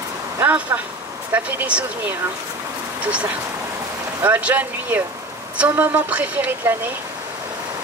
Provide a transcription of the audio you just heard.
Enfin, ça fait des souvenirs, hein, tout ça. Oh, John, lui, son moment préféré de l'année,